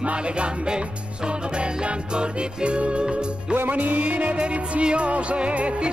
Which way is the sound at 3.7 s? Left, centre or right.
Right.